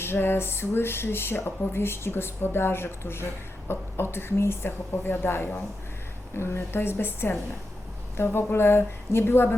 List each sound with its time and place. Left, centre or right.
0.0 s speech: left